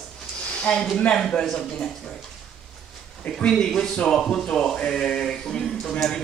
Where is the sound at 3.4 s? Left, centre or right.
Centre.